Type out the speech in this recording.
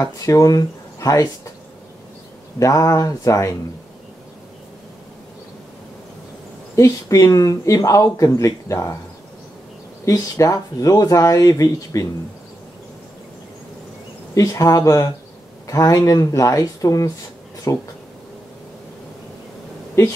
Meditation heißt Dasein. Ich bin im Augenblick da. Ich darf so sein, wie ich bin. Ich habe keinen Leistungsdruck. Ich